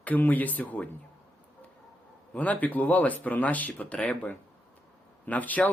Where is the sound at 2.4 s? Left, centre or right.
Left.